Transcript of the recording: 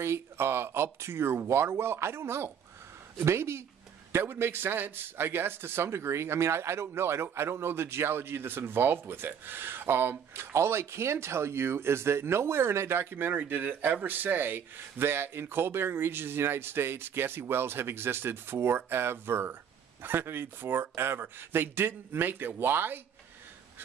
Up to your water well? I don't know. Maybe. That would make sense, I guess, to some degree. I mean, I don't know. I don't know the geology that's involved with it. All I can tell you is that nowhere in that documentary did it ever say that in coal-bearing regions of the United States, gassy wells have existed forever. I mean, forever. They didn't make that. Why?